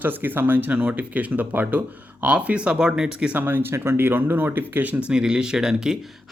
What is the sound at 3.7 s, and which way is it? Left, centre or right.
Speech, right.